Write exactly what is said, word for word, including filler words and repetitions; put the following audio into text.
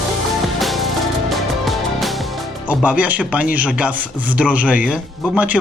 Obawia się pani, że gaz zdrożeje, bo macie